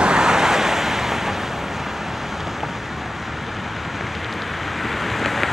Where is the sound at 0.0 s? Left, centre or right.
Centre.